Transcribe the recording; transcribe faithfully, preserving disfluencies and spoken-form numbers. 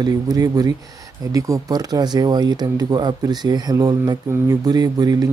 Yu bëree bëri di ko partagé, waaye itam di ko apprécier. Loolu nag ñu bëree bëri. Li.